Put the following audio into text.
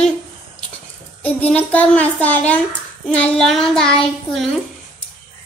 ഇതിനൊക്കെ മസാല നല്ലോണം ഇതായിക്കണം.